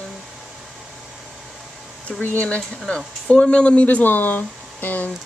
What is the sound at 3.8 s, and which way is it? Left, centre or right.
Speech, left.